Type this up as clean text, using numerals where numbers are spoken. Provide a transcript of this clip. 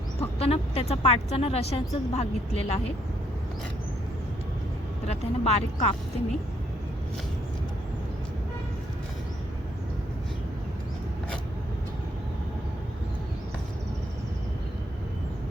फक्त ना त्याचा पाटचा ना रशाचाच भाग घेतलेला आहे. तर आता ना बारीक कापते मी.